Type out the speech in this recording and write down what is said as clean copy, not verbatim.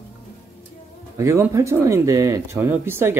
가격은 8,000원인데 전혀 비싸게